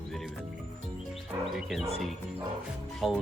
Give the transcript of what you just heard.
Very well. You can see how